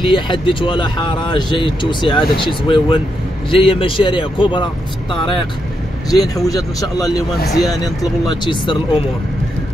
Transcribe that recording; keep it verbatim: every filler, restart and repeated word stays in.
حدث ولا حرج، جاي التوسيع هذاك الشيء زويون، جاية مشاريع كبرى في الطريق، جايين حويجات ان شاء الله اللي هما مزيانين، نطلبوا الله تيسر الأمور.